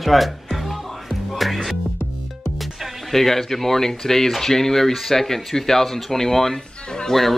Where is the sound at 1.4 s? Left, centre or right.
Centre.